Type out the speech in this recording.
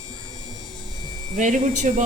Very good, Shubham.